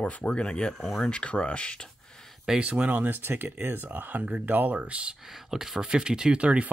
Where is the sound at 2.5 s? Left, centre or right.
Centre.